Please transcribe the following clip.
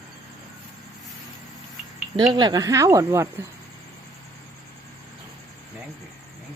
เลิกแล้วก็ห้าววอดวอด แมงสิแมง